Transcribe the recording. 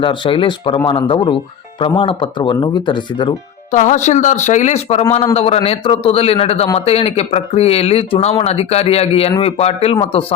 ಶೈಲೇಶ್ ಪರಮಾನಂದ್ ಅವರು ಪ್ರಮಾಣ ಪತ್ರವನ್ನು ವಿತರಿಸಿದರು. ತಹಶೀಲ್ದಾರ್ ಶೈಲೇಶ್ ಪರಮಾನಂದ್ ಅವರ ನೇತೃತ್ವದಲ್ಲಿ ನಡೆದ ಮತ ಎಣಿಕೆ ಪ್ರಕ್ರಿಯೆಯಲ್ಲಿ ಚುನಾವಣಾಧಿಕಾರಿಯಾಗಿ ಎನ್ವಿ ಪಾಟೀಲ್ ಮತ್ತು.